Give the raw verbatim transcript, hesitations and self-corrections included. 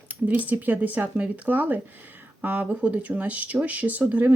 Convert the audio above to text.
двісті п'ятдесят ми відклали, а виходить у нас що? шістсот гривень.